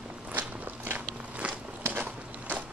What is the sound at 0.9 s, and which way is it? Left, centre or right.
Biting, right.